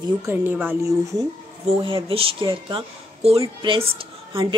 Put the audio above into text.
Review करने वाली हूँ वो है विश केयर का कोल्ड प्रेस्ड 100।